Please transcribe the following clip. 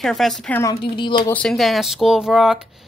Here has the Paramount DVD logo, same thing as School of Rock.